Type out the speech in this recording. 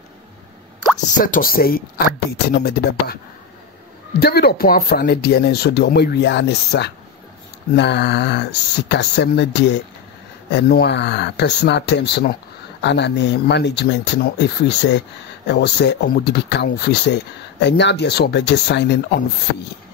Seth Osei update no mede bɛba. David Ɔpɔn Afra ne deɛ no nso deɛ, ɔmo awia ne sa na sikasɛm no deɛ, ɛno a personal terms no ana ne management no ɛfiri sɛ ɛwɔ sɛ ɔmo de bi ka ho, firi sɛ ɛnyɛ adeɛ sɛ ɔbɛgye signing on fee.